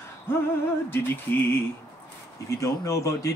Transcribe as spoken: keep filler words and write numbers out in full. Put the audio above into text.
Ah, DigiKey. If you don't know about DigiKey,